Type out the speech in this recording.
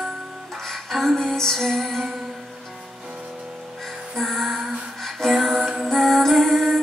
밤에 나면 나는.